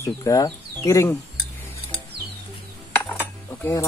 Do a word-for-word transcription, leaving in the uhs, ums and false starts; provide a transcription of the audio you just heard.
Juga piring. Oke.